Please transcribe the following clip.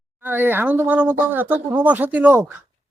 আর এই আনন্দপালের মতো এত গুণবসতি লোক।